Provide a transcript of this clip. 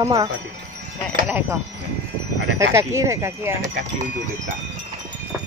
Ada kaki, ada kaki, ada kaki untuk letak.